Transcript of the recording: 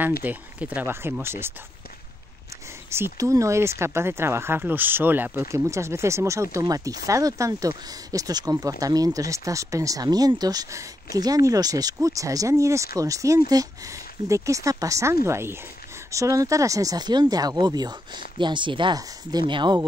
Que trabajemos esto. Si tú no eres capaz de trabajarlo sola, porque muchas veces hemos automatizado tanto estos comportamientos, estos pensamientos, que ya ni los escuchas, ya ni eres consciente de qué está pasando ahí. Solo notas la sensación de agobio, de ansiedad, de me ahogo.